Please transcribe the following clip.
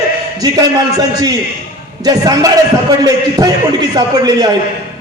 जी काही माणसांची जे सांगाडे सापडले, तिथेही मुंडकी सापडलेली आहेत.